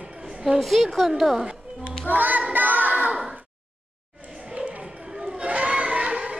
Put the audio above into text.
Zoo si kondo. Kondo.